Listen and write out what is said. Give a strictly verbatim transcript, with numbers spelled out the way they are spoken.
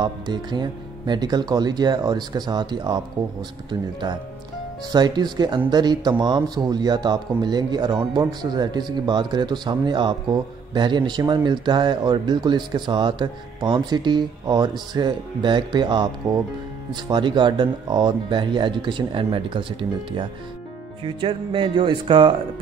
आप देख रहे हैं मेडिकल कॉलेज है और इसके साथ ही आपको हॉस्पिटल मिलता है। सोसाइटीज़ के अंदर ही तमाम सहूलियात आपको मिलेंगी। Around about societies की बात करें तो सामने आपको बहरिया नशीमन मिलता है और बिल्कुल इसके साथ पाम सिटी और इससे बैक पे आपको सफारी गार्डन और बहरिया education and medical city मिलती है। फ्यूचर में जो इसका।